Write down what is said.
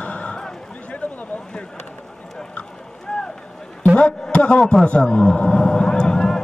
Yakka qilib o'pirasan.